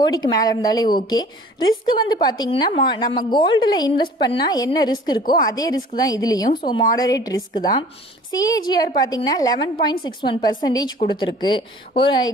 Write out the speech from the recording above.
கோடிக்கு மேலே இருந்தாலே ஓகே. ரிஸ்க் வந்து பார்த்தீங்கன்னா நம்ம கோல்டில் இன்வெஸ்ட் பண்ணால் என்ன ரிஸ்க் இருக்கோ அதே ரிஸ்க் தான் இதுலேயும். So moderate risk தான். சிஏஜிஆர் பார்த்தீங்கன்னா 11.61% கொடுத்துருக்கு. ஒரு